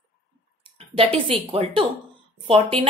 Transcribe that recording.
That is equal to 49.